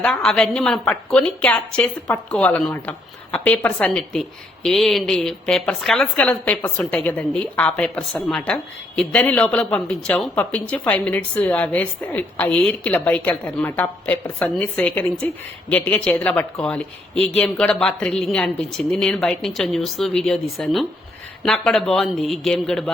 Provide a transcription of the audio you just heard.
అవన్నీ మనం పట్టుకొని క్యాచ్ చేసి పట్టుకోవాలన్నమాట ఆ పేపర్స్ అన్నిటిని. ఇవేంటి papers, colours colours papers ఉంటాయి కదండి, ఆ పేపర్స్ అన్నమాట. ఇద్దరిని లోపలికి పంపించాము. పంపించి 5 మినిట్స్ వేస్తే ఆ ఎయిర్కి ఇలా బైక్ వెళ్తాయి అనమాట. ఆ పేపర్స్ అన్ని సేకరించి గట్టిగా చేతిలో పట్టుకోవాలి. ఈ గేమ్ కూడా బాగా థ్రిల్లింగ్గా అనిపించింది. నేను బయట నుంచి చూస్తూ వీడియో తీశాను. నాకు కూడా బాగుంది ఈ గేమ్ కూడా.